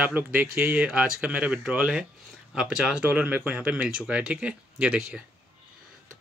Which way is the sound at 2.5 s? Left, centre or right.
Centre.